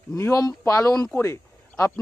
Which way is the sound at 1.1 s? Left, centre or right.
Left.